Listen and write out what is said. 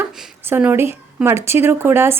So ನೋಡಿ, ಮಡ್ಚಿದ್ರು ಕೂಡ.